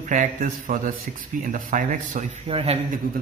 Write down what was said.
Crack this for the 6P and the 5X. So if you are having the Google